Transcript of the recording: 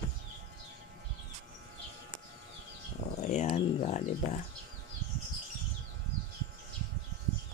O, ayan ba, diba?